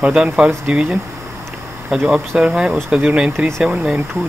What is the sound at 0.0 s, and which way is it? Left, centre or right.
Speech, centre.